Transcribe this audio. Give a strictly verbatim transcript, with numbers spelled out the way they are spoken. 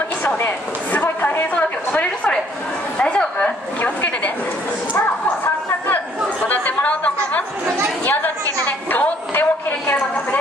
衣装ね、すごい大変そうだけど踊れる？それ大丈夫？気をつけてね。じゃあもう早速踊ってもらおうと思います。宮崎県でね、とってもキレキレの曲です。